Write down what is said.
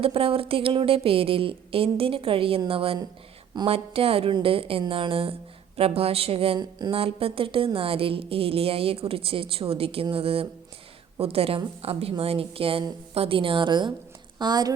പ്രവൃത്തികളുടെ പേരിൽ എന്തിന് കഴിയുന്നവൻ മറ്റാരുണ്ട് എന്നാണ് പ്രഭാഷകൻ 48:4 ഏലിയായെക്കുറിച്ച് ചോദിക്കുന്നത്? ഉത്തരം: അഭിമാനിക്കാൻ. 16. ആരുടെ